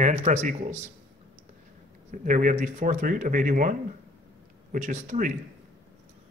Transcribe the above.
And press equals. There we have the fourth root of 81, which is 3.